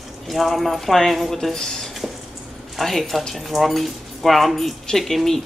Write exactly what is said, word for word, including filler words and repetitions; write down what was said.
Y'all, I'm not playing with this. I hate touching raw meat, ground meat, chicken meat.